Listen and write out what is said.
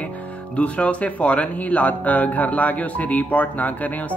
दूसरा, उसे फ़ौरन ही घर ला के उसे रीपॉट ना करें, उसे।